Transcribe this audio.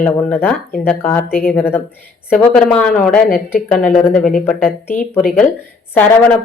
ஒன்று தான் இந்த கார்த்திகை விரதம். சிவபெருமானோட நெற்றிக்கண்ணிலிருந்து வெளிப்பட்ட தீப்பொறிகள் சரவண